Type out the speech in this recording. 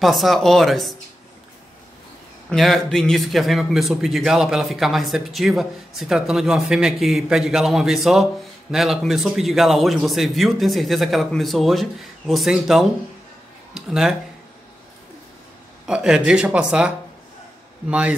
Passar horas, né, do início que a fêmea começou a pedir gala para ela ficar mais receptiva, se tratando de uma fêmea que pede gala uma vez só, né, ela começou a pedir gala hoje, você viu, tem certeza que ela começou hoje, você então, né, deixa passar mais.